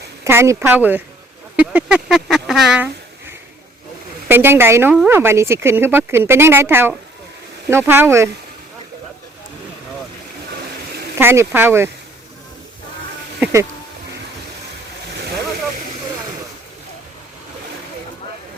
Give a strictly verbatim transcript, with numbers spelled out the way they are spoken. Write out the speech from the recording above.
Keine power. เป็นจังใดเนาะบัดนี้สิขึ้นคือบ่ขึ้นเป็นจังใดเท่า No power. Keine power.